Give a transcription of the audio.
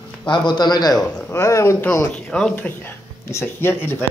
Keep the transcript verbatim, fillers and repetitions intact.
Vai botar na gaiola. É, então aqui, ó, tá aqui. Isso aqui ele vai.